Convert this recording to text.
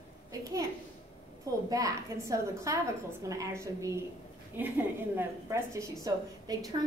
They can't pull back, and so the clavicle is going to actually be in the breast tissue. So they turn.